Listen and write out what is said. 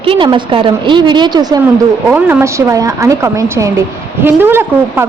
నమస్కారం. ఈ వీడియో చూసే ముందు ఓం నమ శివాయ అని కామెంట్ చేయండి. హిందువులకు.